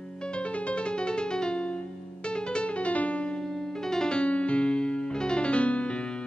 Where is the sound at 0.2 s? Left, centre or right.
Left.